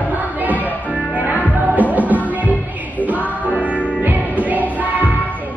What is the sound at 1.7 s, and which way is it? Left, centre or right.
Music, right.